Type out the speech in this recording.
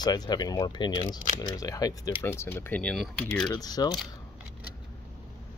Besides having more pinions, there is a height difference in the pinion gear itself.